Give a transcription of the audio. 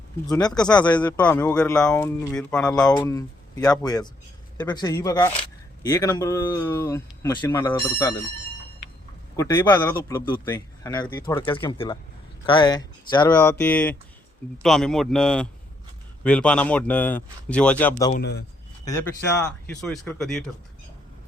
जुन्यात कसं असायचं, टॉमी वगैरे लावून व्हीलपाना लावून या पोयाचं. त्यापेक्षा ही बघा एक नंबर मशीन मला तर चालेल, कुठेही बाजारात उपलब्ध होत नाही आणि अगदी थोडक्याच किमतीला. काय आहे, चार वेळा ते टॉमी मोडणं, वेलपाना मोडणं, जीवाची आपदा होणं, त्याच्यापेक्षा ही सोयीस्कर कधीही ठरतं.